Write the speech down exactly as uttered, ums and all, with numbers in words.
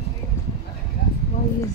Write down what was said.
Why is